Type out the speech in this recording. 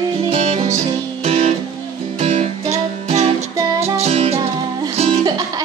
与你同行。哒哒哒哒哒，可爱。